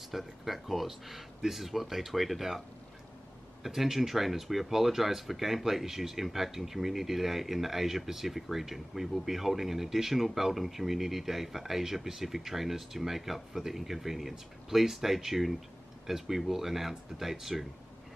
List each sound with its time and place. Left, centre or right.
0.1 s speech: centre
3.6 s speech: centre